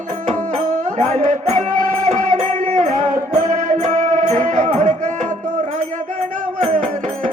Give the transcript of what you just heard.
ढाल तलवार नेली हाताला. झेंडा फडकतो रायगडावर.